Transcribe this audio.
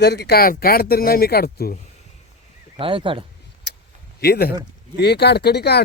जर की काढ काढ तरी नाही, मी काढतो. काय काढ? हे धर, ते काढ, कडी काढ.